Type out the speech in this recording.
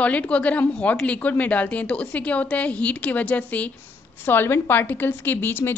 Solid को अगर हम हॉट लिक्विड में डालते हैं तो उससे क्या होता है, हीट की वजह से सॉल्वेंट पार्टिकल्स के बीच में।